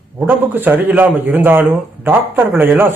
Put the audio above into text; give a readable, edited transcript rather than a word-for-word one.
உடம்புக்கு சரியில்லாம இருந்தாலும் டாக்டர்களை எல்லாம்.